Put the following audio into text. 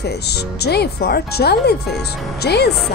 Fish. J for jellyfish. J is